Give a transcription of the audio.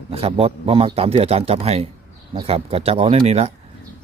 นะครับบ่มักตามที่อาจารย์จับให้นะครับ ก็จับเอาในนี้ละ